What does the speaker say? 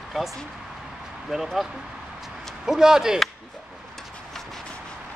Carsten, mehr darauf achten. Punkt.